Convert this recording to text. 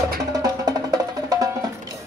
(no speech)